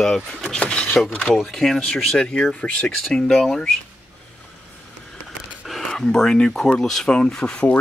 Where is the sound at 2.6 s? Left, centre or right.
Left.